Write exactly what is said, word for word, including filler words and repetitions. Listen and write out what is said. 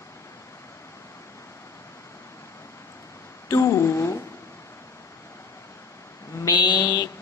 To make.